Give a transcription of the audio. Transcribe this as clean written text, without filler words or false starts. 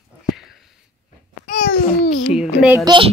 हम खेल रहे बेटे।